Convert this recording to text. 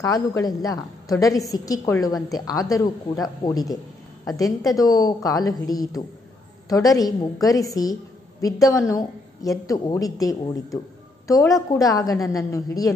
ಕಾಲುಗಳೆಲ್ಲ ತೊಡರಿ ಸಿಕ್ಕಿಕೊಳ್ಳುವಂತೆ ಆದರೂ ಕೂಡ ಓಡಿದೆ. ಅದೆಂಥದೋ ಕಾಲು ಹಿಡಿಯಿತು. ತೊಡರಿ ಮುಗ್ಗರಿಸಿ ಬಿದ್ದವನು ಎದ್ದು ಓಡಿದ್ದೇ ಓಡಿದ್ದು. ತೋಳ ಕೂಡ ಆಗ ನನ್ನನ್ನು ಹಿಡಿಯಲು.